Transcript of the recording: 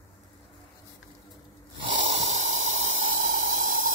(no speech)